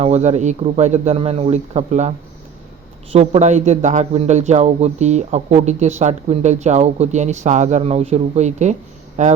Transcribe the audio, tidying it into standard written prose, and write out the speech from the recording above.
9001 रुपयाच्या दरम्यान उडीद खपला. चोपडा इथे 10 क्विंटलची आवक होती. अकोट इथे 60 क्विंटलची आवक होती आणि 6900 रुपये इथे.